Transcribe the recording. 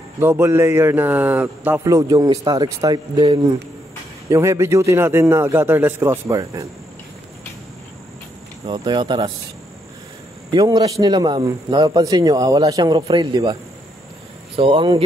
Double layer na top load yung Starex type. Then yung heavy duty natin na gutterless crossbar. Ayan. So, Toyota Rush. Yung Rush nila ma'am, napapansin nyo, wala siyang roof rail, di ba? So, ang